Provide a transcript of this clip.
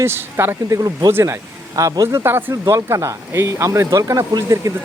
তারা কিন্তু এগুলো বোঝে নাই, বুঝলে তারা ছিল দলকানা। এই আমরা এই দলকানা পুলিশদের কিন্তু।